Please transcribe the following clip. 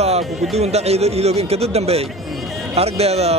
Kukuduwanta ciidoog inkada dambeeyay aragdeeda.